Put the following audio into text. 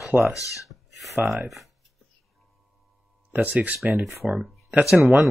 plus 5. That's the expanded form. That's in one